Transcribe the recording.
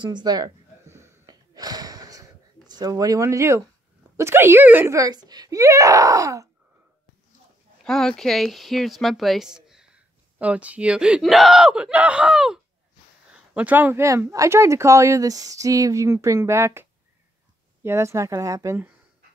There. So what do you want to do? Let's go to your universe! Yeah! Okay, here's my place. Oh, it's you. No! No! What's wrong with him? I tried to call you to see if you can bring back. Yeah, that's not gonna happen.